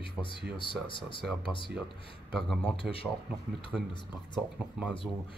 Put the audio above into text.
Was hier sehr, sehr, sehr passiert. Bergamotte ist auch noch mit drin, das macht es auch noch mal so.